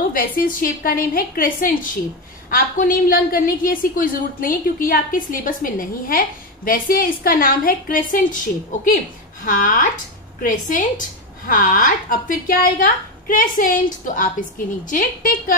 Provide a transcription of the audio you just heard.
वैसे इस शेप का नेम है क्रेसेंट शेप। आपको नेम लर्न करने की ऐसी कोई जरूरत नहीं है क्योंकि ये आपके सिलेबस में नहीं है। वैसे इसका नाम है crescent shape. Okay, heart, crescent, heart, अब फिर क्या आएगा? क्रेसेंट। तो आप इसके नीचे टिक कर।